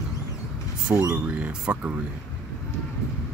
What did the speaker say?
Foolery and fuckery.